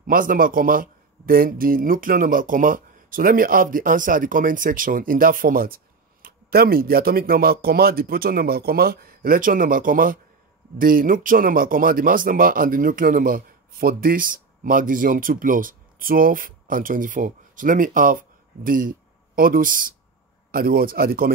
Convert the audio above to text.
Mass number, comma, then the nucleon number, comma. So let me have the answer at the comment section in that format. Tell me the atomic number, comma, the proton number, comma, electron number, comma, the neutron number, comma, the mass number, and the nucleon number for this magnesium 2 plus, 12 and 24. So let me have the all those at the words at the comment.